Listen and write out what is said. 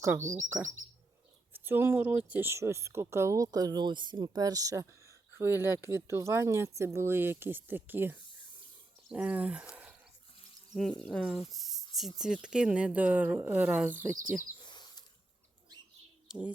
Кокалока. В цьому році щось з кокалока зовсім. Перша хвиля квітування, це були якісь такі ці цвітки недоразвиті. І